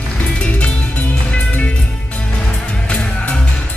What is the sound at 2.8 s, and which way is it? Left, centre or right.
Music, left.